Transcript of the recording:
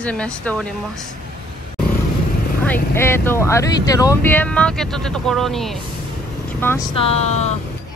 ジメしております。はい、歩いてロンビエンマーケットってところに来ました。